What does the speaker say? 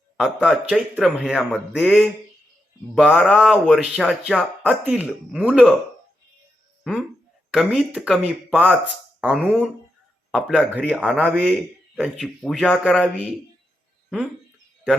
आता चैत्र महिन्यामध्ये 12 वर्षाच्या आतील मुलं कमीत कमी 5 आणून आपल्या घरी आणावे, त्यांची पूजा करावी. त्यांना.